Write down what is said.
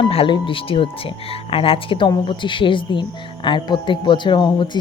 ভালোই বৃষ্টি হচ্ছে। আর আজকে তো অম্বুবাচীর শেষ দিন, আর প্রত্যেক বছর অম্বুবাচীর।